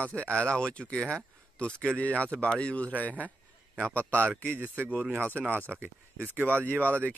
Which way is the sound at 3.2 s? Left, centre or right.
Right.